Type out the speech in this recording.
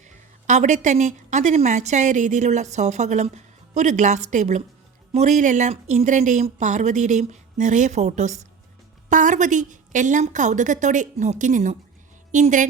അവിടെ തന്നെ അതിന് മാച്ചായ രീതിയിലുള്ള സോഫകളും ഒരു ഗ്ലാസ് ടേബിളും. മുറിയിലെല്ലാം ഇന്ദ്രന്റെയും പാർവതിയുടെയും നിറയെ ഫോട്ടോസ്. പാർവതി എല്ലാം കൗതുകത്തോടെ നോക്കി നിന്നു. ഇന്ദ്രൻ.